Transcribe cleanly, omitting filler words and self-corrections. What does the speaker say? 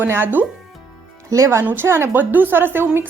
અને આદુ લેવાનું છે અને બધું સરસ એવું મિક્સ.